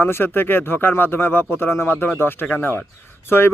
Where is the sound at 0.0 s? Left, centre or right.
Left.